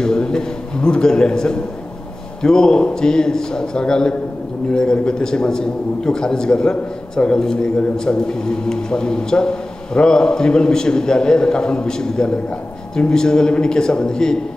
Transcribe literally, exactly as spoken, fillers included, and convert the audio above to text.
लुट गरिरहेछन्। त्यो चाहिँ सरकारले निर्णय गरेको त्यसैमा चाहिँ त्यो खारेज गरेर सरकारले निर्णय गरे अनुसार फी लिनुपर्ने हुन्छ। र त्रिभुवन विश्वविद्यालय र काठमाडौँ विश्वविद्यालयका त्रिभुवन विश्वविद्यालय पनि के छ भनेदेखि।